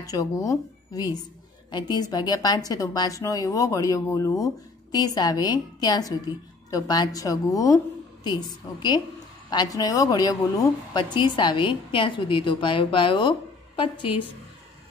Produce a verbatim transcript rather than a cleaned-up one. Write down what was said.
ચોગું વીસ. અહીં ત્રીસ ભાગ્યા પાંચ છે, તો પાંચનો એવો ઘડિયો બોલું ત્રીસ આવે ત્યાં સુધી, તો પાંચ છગું ત્રીસ. ઓકે, પાંચનો એવો ઘડિયો બોલું પચીસ આવે ત્યાં સુધી, તો પાયો પાયો પચીસ.